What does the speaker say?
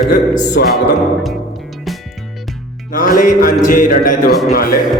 സ്വാഗതം. 4/5/2024.